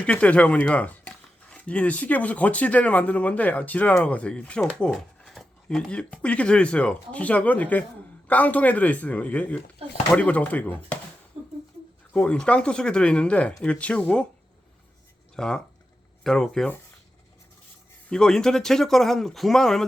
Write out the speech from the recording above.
죽겠대요, 제가 보니까. 이게 이제 시계 무슨 거치대를 만드는 건데, 아, 지랄하라고 하세요. 이게 필요 없고 이렇게 들어있어요. G샥은 이렇게 깡통에 들어있어요. 이게 버리고 저것도 이거. 그 깡통 속에 들어있는데 이거 치우고, 자, 열어볼게요. 이거 인터넷 최저가로 한 9만 얼마.